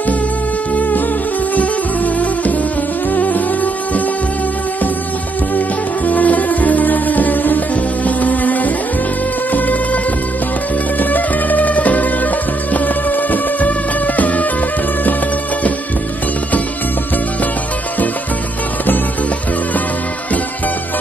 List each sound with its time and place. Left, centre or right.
0.7 s music: left
6.0 s music: left
11.0 s music: left